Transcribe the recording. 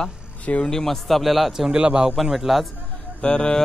शेवंडी मस्त, आपल्याला शेवंडीला भाव पण भेटला आज. तर.